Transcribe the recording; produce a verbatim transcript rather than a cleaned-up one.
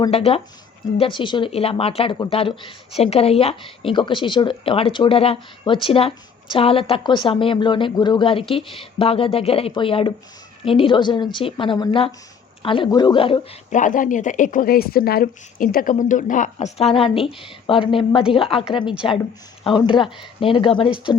ఉండగా ఇద్దరు శిష్యులు ఇలా మాట్లాడుకుంటారు. శంకరయ్య ఇంకొక శిష్యుడు, వాడు చూడరా, వచ్చిన చాలా తక్కువ సమయంలోనే గురువుగారికి బాగా దగ్గర అయిపోయాడు. ఎన్ని రోజుల నుంచి మనం ఉన్న అలా గురువుగారు ప్రాధాన్యత ఎక్కువగా ఇస్తున్నారు. ఇంతకుముందు నా స్థానాన్ని వారు నెమ్మదిగా ఆక్రమించాడు. అవునరా, నేను గమనిస్తున్నా.